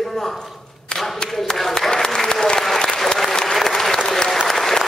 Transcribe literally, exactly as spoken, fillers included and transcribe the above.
Or not. Not because how lucky you are or how successful you are.